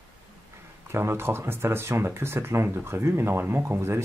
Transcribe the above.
Car notre installation n'a que cette langue de prévu, mais normalement quand vous allez